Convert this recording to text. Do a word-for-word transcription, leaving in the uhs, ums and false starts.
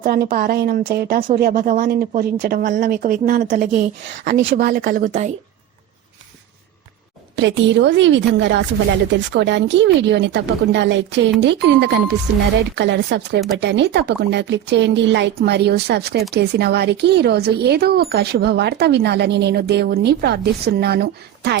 పారాయణం చేయుట, సూర్య భగవానుని పూజించడం వలన మీకు విఘ్నాలు తొలగి అన్ని శుభాలు కలుగుతాయి. ప్రతిరోజు ఈ విధంగా రాశి ఫలాలు తెలుసుకోవడానికి వీడియోని తప్పకుండా లైక్ చేయండి. క్రింద కనిపిస్తున్న red colour subscribe button ని తప్పకుండా క్లిక్ చేయండి. లైక్ మరియు సబ్స్క్రైబ్ చేసిన వారికి ఈ రోజు ఏదో ఒక శుభవార్త వినాలని నేను దేవుణ్ణి ప్రార్థిస్తున్నాను. Thank.